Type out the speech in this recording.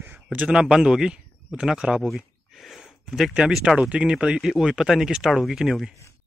और जितना बंद होगी उतना ख़राब होगी। देखते हैं अभी स्टार्ट होती है कि नहीं, वो पता नहीं कि स्टार्ट होगी कि नहीं होगी।